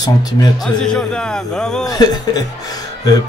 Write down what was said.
Cm Vas-y Jordan, bravo.